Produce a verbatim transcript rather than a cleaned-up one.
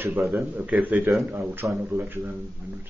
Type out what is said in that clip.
By them. Okay, if they don't, I will try not to lecture them in return.